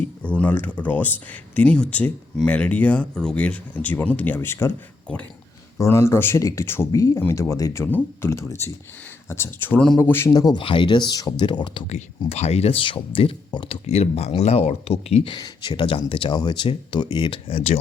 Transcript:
Ronald রস, তিনি হচ্ছে ম্যালেরিয়া রোগের জীবাণু তিনি আবিষ্কার করেন। রোনাল্ড রসের একটি ছবি আমি তোমাদের জন্য তুলে ধরেছি। আচ্ছা, 16 নম্বর কোশ্চেন দেখো, ভাইরাস শব্দের অর্থ কী? ভাইরাস শব্দের অর্থ কী? এর বাংলা অর্থ কী সেটা জানতে চাওয়া হয়েছে। তো এর যে